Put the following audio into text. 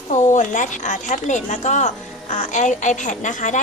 โฟนและแท็บเล็ตแล้วก็iPad นะคะได้